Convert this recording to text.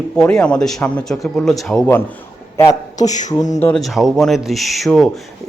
পরে আমাদের সামনে চোখে পড়লো ঝাউবন। এত সুন্দর ঝাউবনের দৃশ্য।